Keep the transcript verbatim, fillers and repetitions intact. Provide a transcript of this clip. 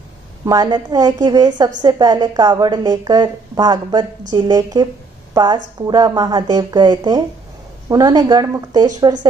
मान्यता है कि वे सबसे पहले कावड़ लेकर भागवत जिले के पास पूरा महादेव गए थे। उन्होंने गढ़मुक्तेश्वर से।